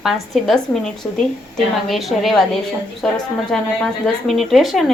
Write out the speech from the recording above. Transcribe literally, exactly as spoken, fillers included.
પાંચથી દસ મિનિટ સુધી ધીમા ગેસે રહેવા દેશું. સરસ મજાનું પાંચ દસ મિનિટ રહેશે ને.